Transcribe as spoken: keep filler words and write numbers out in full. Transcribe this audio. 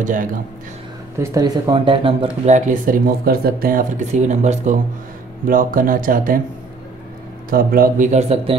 जाएगा। तो इस तरीके से कॉन्टैक्ट नंबर को ब्लैक लिस्ट से रिमूव कर सकते हैं या फिर किसी भी नंबर्स को ब्लॉक करना चाहते हैं तो आप ब्लॉक भी कर सकते हैं।